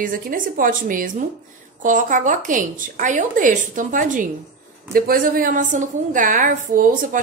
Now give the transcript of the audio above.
Fiz aqui nesse pote mesmo, coloco água quente. Aí eu deixo tampadinho. Depois eu venho amassando com um garfo, ou você pode